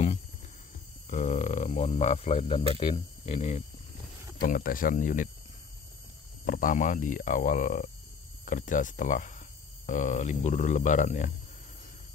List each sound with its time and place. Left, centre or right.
1.1 s speech: left
4.4 s speech: left
6.4 s speech: left